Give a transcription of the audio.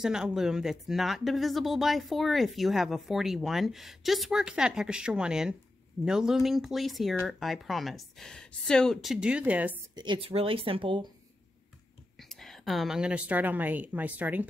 A loom that's not divisible by 4, if you have a 41, just work that extra one in. No looming police here, I promise. So to do this, it's really simple. I'm going to start on my starting